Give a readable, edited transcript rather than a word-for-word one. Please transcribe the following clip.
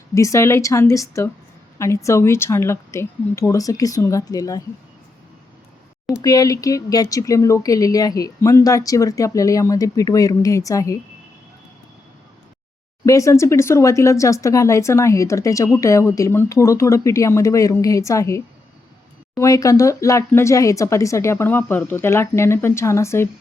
दिसायलाही छान दिसतं आणि चवही छान लागते, म्हणून थोडंसं किसून घातलेलं आहे. उकळी आली की गॅसची फ्लेम लो केलेली आहे. मंद आचेवरती आपल्याला यामध्ये पीठ वैरून घ्यायचं आहे. बेसनचं पीठ सुरुवातीलाच जास्त घालायचं नाही तर त्याच्या गुठळ्या होतील, म्हणून थोडं थोडं पीठ यामध्ये वैरून घ्यायचं आहे. किंवा एखादं लाटणं जे आहे चपातीसाठी आपण वापरतो, त्या लाटण्याने पण छान असं.